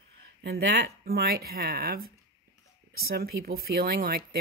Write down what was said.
And that might have some people feeling like